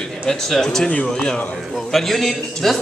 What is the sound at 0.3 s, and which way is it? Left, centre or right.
A man's voice, centre.